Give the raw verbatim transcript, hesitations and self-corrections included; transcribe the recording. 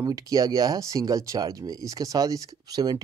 किया गया है सिंगल चार्ज में। इसके साथ इस सेवेंटी।